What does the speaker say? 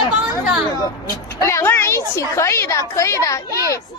两个人一起可以的，可以的，一。